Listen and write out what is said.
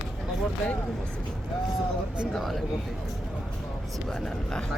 খবর দেয়। আসসালামু আলাইকুম। সুবহানাল্লাহ।